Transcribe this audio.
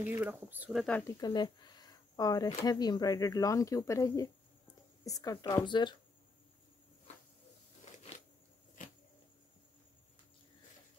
ये बड़ा खूबसूरत आर्टिकल है और heavy embroidered lawn के ऊपर है ये। इसका ट्राउज़र।